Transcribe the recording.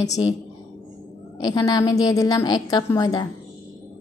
এখানে আমি দিয়ে দিলাম 1 কাপ ময়দা।